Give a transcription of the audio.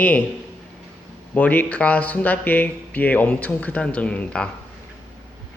머리가 손잡이에 비해 엄청 크다는 점입니다.